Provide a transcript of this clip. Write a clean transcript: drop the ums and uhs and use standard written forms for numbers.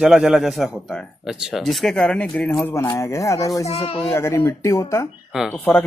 जला जला जैसा होता है। अच्छा। जिसके कारण ये ग्रीन हाउस बनाया गया है। अदरवाइज इसे कोई अगर ये मिट्टी होता तो फर्क।